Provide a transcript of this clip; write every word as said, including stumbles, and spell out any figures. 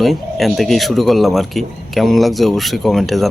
N থেকেই শুরু করলাম আর কি। কেমন লাগছে অবশ্যই কমেন্টে জানাবেন।